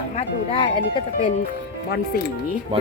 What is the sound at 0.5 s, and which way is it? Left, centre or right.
Speech, left.